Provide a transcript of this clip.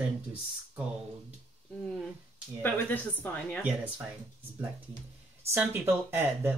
To scald. Yeah. But with this is fine, yeah? Yeah, that's fine. It's black tea. Some people add that.